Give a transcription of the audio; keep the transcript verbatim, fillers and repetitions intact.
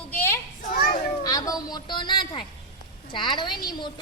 ઉગે? આ બહુ મોટો ના થાય. ઝાડ હોય ને ઈ મોટું.